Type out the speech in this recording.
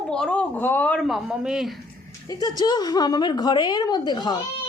বড় ঘর মামামের, দেখতে পাচ্ছ? মামামের ঘরের মধ্যে ঘর।